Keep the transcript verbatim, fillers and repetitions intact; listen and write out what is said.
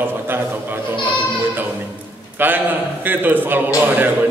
Whakataha tau katoa ngā tumu e tau ni. Kāinga, ke toi whakaloloa rea koe.